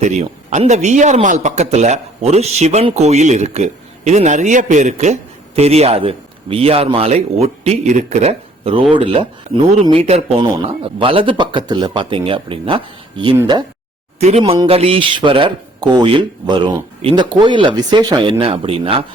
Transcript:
தெரியும். அந்த VR mall பக்கத்துல ஒரு சிவன் கோயில் இருக்கு. இது நிறைய பேருக்கு தெரியாது. விஆர் மாலை ஒட்டி இருக்கிற ரோடுல 100 மீட்டர் போனோம்னா வலது பக்கத்துல பாத்தீங்க அப்படின்னா இந்த திருமங்களீஸ்வரர் கோயில் வரும். இந்த கோயில்ல விசேஷம் என்ன அப்படின்னா,